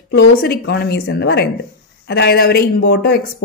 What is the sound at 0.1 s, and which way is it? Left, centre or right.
Speech, left.